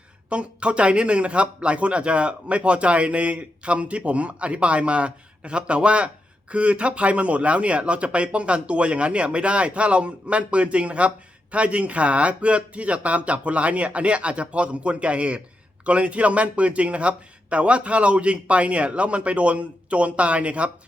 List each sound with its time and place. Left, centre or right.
0.3 s a man's voice: right